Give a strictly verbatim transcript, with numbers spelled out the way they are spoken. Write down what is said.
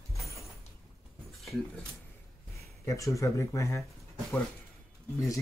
Capsule fabric में है, ऊपर बेसिक।